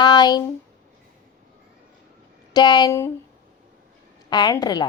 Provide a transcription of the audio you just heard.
9, 10 and relax.